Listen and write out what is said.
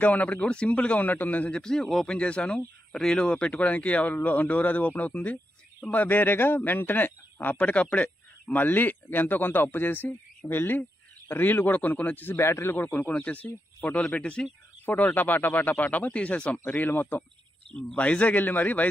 ఉన్నప్పటికీ కూడా సింపుల్గా ఉన్నట్టుంది అని చెప్పేసి ఓపెన్ చేశాను. రీలు పెట్టుకోవడానికి డోర్ అది ఓపెన్ అవుతుంది. వేరేగా వెంటనే అప్పటికప్పుడే మళ్ళీ ఎంతో కొంత అప్పు చేసి వెళ్ళి రీలు కూడా కొనుక్కొని వచ్చేసి, బ్యాటరీలు కూడా కొనుక్కొని వచ్చేసి, ఫోటోలు పెట్టేసి ఫోటోలు టపా టపా టపా టపా తీసేసాం రీలు మొత్తం. వైజాగ్ వెళ్ళి మరి.